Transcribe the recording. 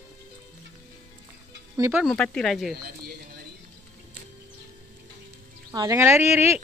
Ni pun merpati raja. Ha, jangan lari, Eric.